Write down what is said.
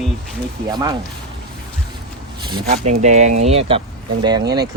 มีเสียมั่ง เห็นไหมครับแดงๆอย่างเงี้ยกับแดงๆอย่างเงี้ยเนี่ย